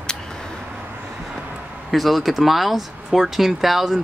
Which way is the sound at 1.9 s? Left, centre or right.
Centre.